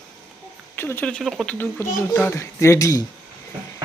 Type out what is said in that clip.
চলো চলো চলো, কত দূর কত দূর, তাড়াতাড়ি রেডি।